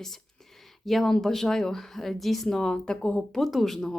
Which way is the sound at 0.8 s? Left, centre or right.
Centre.